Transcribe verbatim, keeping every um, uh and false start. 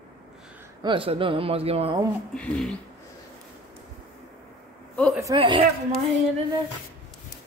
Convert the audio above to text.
I'm gonna start doing it. I'm gonna get my own. Oh, if I had half of my hand in there.